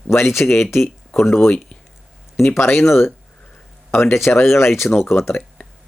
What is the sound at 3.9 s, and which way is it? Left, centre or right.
Speech, left.